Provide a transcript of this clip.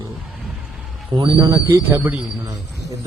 ہن ایہناں نال کی کھیبڑی ایہناں نال۔